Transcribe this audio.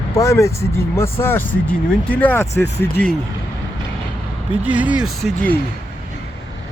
Пам'ять сидінь, масаж сидінь, вентиляція сидінь, підігрів сидінь.